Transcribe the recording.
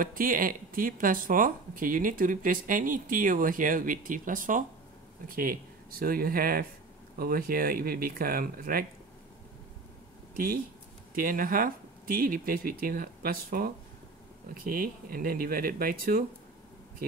T plus 4, okay, you need to replace any t over here with t plus 4. Okay, so you have over here, it will become rect t, t and a half, t replaced with t plus 4, okay, and then divided by 2. Okay,